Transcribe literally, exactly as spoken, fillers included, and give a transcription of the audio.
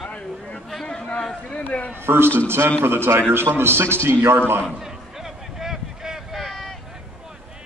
First and ten for the Tigers from the sixteen-yard line.